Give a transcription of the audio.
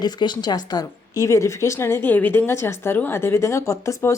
Verification చేస్తారు. ఈ verification అనేది ఏ విధంగా చేస్తారు, అదేవిధంగా కొత్త స్పౌజ్.